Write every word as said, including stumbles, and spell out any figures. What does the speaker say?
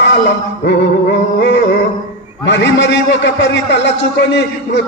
ఓ మరి మరి ఒక పరి తలచుకొని.